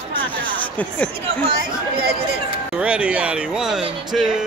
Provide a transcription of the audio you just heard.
You know what? You gotta do this. Ready, Addie. 1, 2.